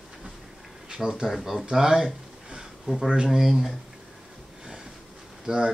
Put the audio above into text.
Шалтай-болтай упражнение. Так.